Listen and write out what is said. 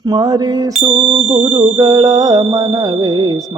ಸ್ಮರಿಸು ಗುರುಗಳ ಮನವೇ.